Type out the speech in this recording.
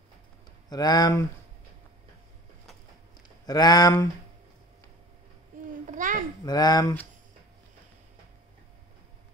Ram. Ram. Ram. Ram.